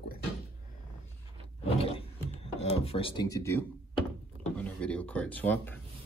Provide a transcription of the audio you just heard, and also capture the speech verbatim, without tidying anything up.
With. Okay, uh, first thing to do on our video card swap.